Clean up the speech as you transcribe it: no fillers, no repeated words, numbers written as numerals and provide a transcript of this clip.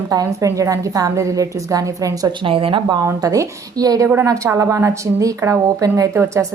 Time spend చేయడానికి family relatives కానీ friends వచ్చినా ఏదైనా బాగుంటుంది. ఈ ఐడియా కూడా నాకు చాలా బాగా నచ్చింది. ఇక్కడ ఓపెన్గా అయితే వచ్చేస్తుంది.